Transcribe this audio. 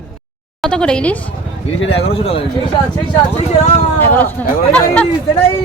কত করে ইলিশ? ইলিশের 1100 টাকা। 1100 টাকা।